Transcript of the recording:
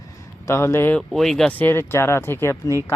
তাহলে ওই গাছের চারা থেকে আপনি।